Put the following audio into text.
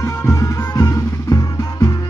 (no speech)